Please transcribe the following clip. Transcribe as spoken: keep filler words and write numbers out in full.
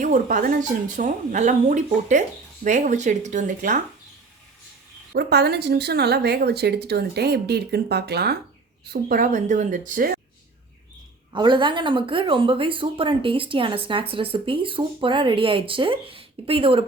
ஒரு பதினஞ்சு நிமிஷம் நல்லா மூடி போட்டு வேக வச்சு எடுத்துகிட்டு வந்துக்கலாம். ஒரு பதினஞ்சு நிமிஷம் நல்லா வேக வச்சு எடுத்துகிட்டு வந்துட்டேன். எப்படி இருக்குன்னு பார்க்கலாம். சூப்பராக வந்து வந்துடுச்சு. அவ்வளோதாங்க, நமக்கு ரொம்பவே சூப்பர் அண்ட் டேஸ்டியான ஸ்நாக்ஸ் ரெசிபி சூப்பராக ரெடி ஆயிடுச்சு. இப்போ இதை ஒரு